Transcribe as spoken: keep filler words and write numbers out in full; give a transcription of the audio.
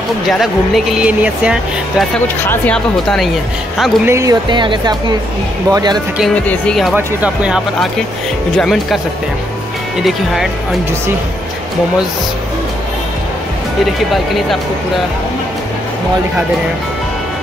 ज़्यादा घूमने के लिए नीयत से हैं तो ऐसा कुछ खास यहाँ पर होता नहीं है। हाँ, घूमने के लिए होते हैं। अगर से आप बहुत ज़्यादा थके हुए तो ए सी की हवा चाहिए तो आपको यहाँ पर आके इंजॉयमेंट कर सकते हैं। ये देखिए hot and juicy momos. ये देखिए बालकनी से आपको पूरा मॉल दिखा दे रहे हैं।